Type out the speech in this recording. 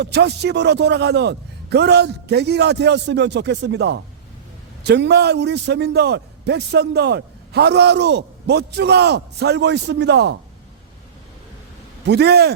초심으로 돌아가는 그런 계기가 되었으면 좋겠습니다. 정말 우리 서민들, 백성들 하루하루 못 죽어 살고 있습니다. 부디.